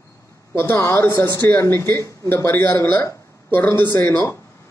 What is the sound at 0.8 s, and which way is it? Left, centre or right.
A man's voice, left.